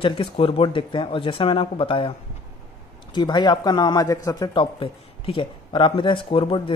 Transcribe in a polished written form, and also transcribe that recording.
चल के score board देखते हैं। और जैसा मैंने आपको बताया कि भाई आपका नाम आ जाएगा सबसे टॉप पे, ठीक है। और आप मेरा स्कोर बोर्ड।